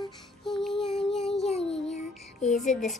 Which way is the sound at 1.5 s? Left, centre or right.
Left.